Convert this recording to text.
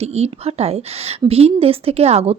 ইটভাটায় ভিন দেশ থেকে আগত।